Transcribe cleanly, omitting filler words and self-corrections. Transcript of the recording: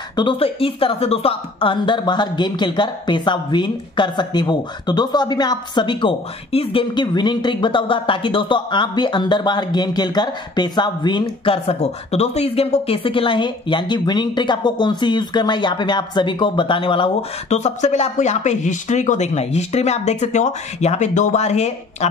तो दोस्तों इस तरह से दोस्तों आप अंदर बाहर गेम खेलकर पैसा विन कर सकते हो। तो दोस्तों अभी मैं आप सभी को इस गेम की विनिंग ट्रिक बताऊंगा ताकि दोस्तों आप भी अंदर बाहर गेम खेलकर पैसा विन कर सको। तो दोस्तों इस गेम को कैसे खेलना है, यानी कि विनिंग ट्रिक आपको कौन सी यूज करना है, यहाँ पे मैं आप सभी को बताने वाला हूँ। तो सबसे पहले आपको यहाँ पे हिस्ट्री को देखना है। हिस्ट्री में आप देख सकते हो यहाँ पे 2 बार है।